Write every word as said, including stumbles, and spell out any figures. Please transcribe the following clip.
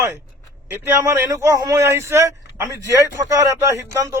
এতিয়া আমাৰ এনেকুৱা সময় আহিছে, আমি জীয়াই থকাৰ এটা সিদ্ধান্ত।